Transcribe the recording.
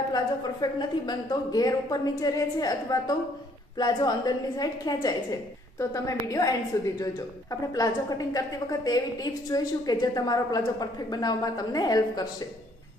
Palazzo perfect નથી બનતો, ઘેર ઉપર નીચે રહે છે અથવા તો પ્લાઝો અંદરની સાઈડ ખેંચાય છે. તો તમે વિડીયો એન્ડ સુધી જોજો. આપણે પ્લાઝો કટિંગ કરતી વખતે એવી ટિપ્સ જોઈશું કે જે તમારો પ્લાઝો પરફેક્ટ બનાવવામાં તમને હેલ્પ કરશે.